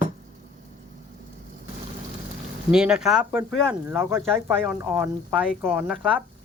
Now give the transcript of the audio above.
นี่นะครับเพื่อนๆเราก็ใช้ไฟอ่อนๆไปก่อนนะครับ